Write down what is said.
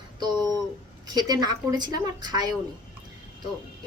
তো খেতে না করেছিলাম আর খায়ও নি। তো।